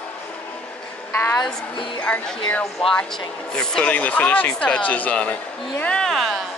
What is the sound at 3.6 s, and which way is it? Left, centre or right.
Speech, left.